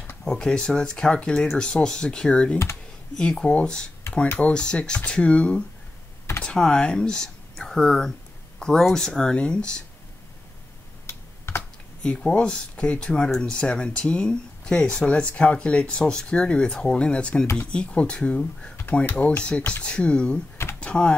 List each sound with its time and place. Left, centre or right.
0.2 s speech: centre
11.1 s computer keyboard: left
12.0 s speech: centre